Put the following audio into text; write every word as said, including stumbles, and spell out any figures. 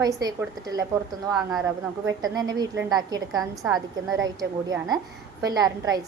പൈസ കൊടുത്തിട്ടല്ലേ പുറത്തുനിന്ന് വാങ്ങാറ്. അപ്പോൾ നമുക്ക് പെട്ടെന്ന് തന്നെ വീട്ടിലുണ്ടാക്കിയെടുക്കാൻ സാധിക്കുന്ന ഒരു ഐറ്റം കൂടിയാണ്. അപ്പോൾ എല്ലാവരും ട്രൈ.